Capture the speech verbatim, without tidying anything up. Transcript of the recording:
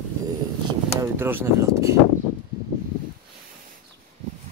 Żeby miały drożne wlotki.